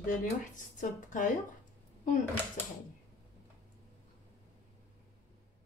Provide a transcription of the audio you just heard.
دالي واحد 6 دقائق ونفتح عليه.